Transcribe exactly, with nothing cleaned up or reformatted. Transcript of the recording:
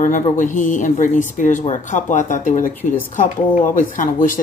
Remember when he and Britney Spears were a couple? I thought they were the cutest couple. I always kind of wished that.